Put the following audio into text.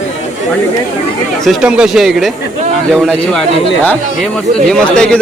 System कशी आहे इकडे जेवणाची? हा? हे मस्त. हे मस्त आहे की.